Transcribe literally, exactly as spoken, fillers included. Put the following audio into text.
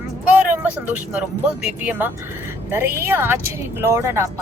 ரொம்ப ரொம்ப சந்தோஷமா, ரொம்ப திவ்யமா, நிறைய ஆச்சரியங்களோட நான்.